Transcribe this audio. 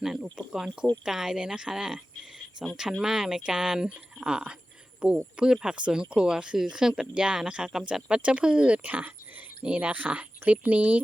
นั่นอุปกรณ์คู่กายเลยนะคะ สำคัญมากในการ ปลูกพืชผักสวนครัวคือเครื่องตัดหญ้านะคะกำจัดวัชพืชค่ะ นี่แหละค่ะ คลิปนี้